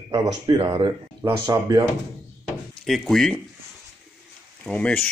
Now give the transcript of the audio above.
ad aspirare la sabbia. E qui ho messo.